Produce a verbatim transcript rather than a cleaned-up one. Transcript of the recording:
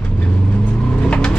(no speech)